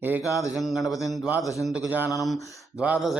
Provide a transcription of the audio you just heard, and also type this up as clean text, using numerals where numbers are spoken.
ఏకాదశం గణపతిం ద్వాదశం తు గజాననం ద్వాదశ.